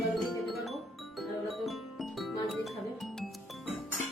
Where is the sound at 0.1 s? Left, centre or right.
Centre.